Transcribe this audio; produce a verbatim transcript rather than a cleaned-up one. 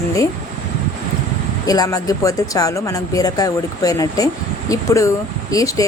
ఇలా మగ్గిపోతే చాలు, మనకు బీరకాయ ఉడికిపోయినట్టే. ఇప్పుడు ఈ స్టేజ్.